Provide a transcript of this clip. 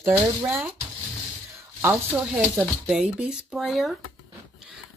Third rack also has a baby sprayer.